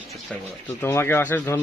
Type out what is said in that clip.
চেষ্টা করা। তো তোমাকে অশেষ ধন্যবাদ।